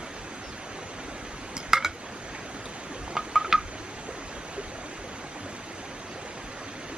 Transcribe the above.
(no speech)